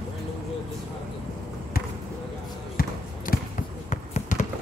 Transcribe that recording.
Brand new whip, just hopped in. I got.